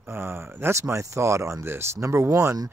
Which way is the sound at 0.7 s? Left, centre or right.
Right.